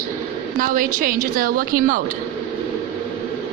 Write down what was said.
Now we change the working mode.